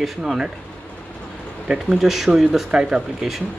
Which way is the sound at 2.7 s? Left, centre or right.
Centre.